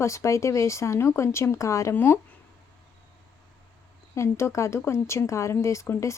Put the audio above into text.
పసుపు అయితే వేసాను, కొంచెం కారము, ఎంతో కాదు కొంచెం కారం వేసుకుంటే.